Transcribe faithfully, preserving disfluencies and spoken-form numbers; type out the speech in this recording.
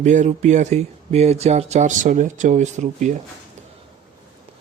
બે રૂપિયાથી બે હજાર ચારસો ને ચોવીસ રૂપિયા.